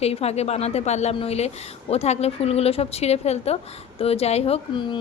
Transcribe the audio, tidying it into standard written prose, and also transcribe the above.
সেই ফাঁকে বানাতে পারলাম, নইলে ও থাকলে ফুলগুলো সব ছিঁড়ে ফেলতো। তো যাই হোক।